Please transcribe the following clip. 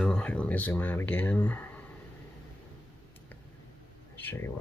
Here, let me zoom out again. Show you what.